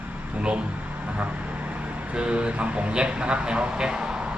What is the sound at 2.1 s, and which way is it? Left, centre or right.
Speech, right.